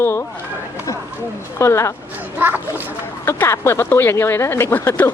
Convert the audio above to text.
คนเรา ก็กะเปิดประตูอย่างเดียวเลยนะเด็กเปิดประตู